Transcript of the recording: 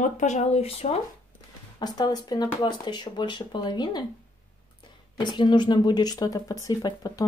Вот, пожалуй, все. Осталось пенопласта еще больше половины. Если нужно будет что-то подсыпать, потом.